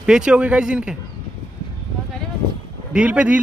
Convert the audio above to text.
पेचे हो गए गाइस इनके, ढील पे ढील।